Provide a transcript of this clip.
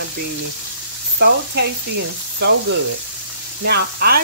Be so tasty and so good. Now, I